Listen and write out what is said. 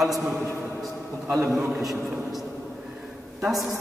Alles Mögliche verlässt und alle Möglichen verlässt. Das ist